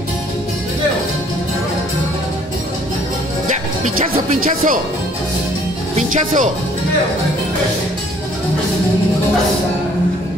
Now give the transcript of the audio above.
Ya, pinchazo, pinchazo. Pinchazo.